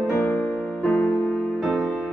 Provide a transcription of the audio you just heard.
(no speech)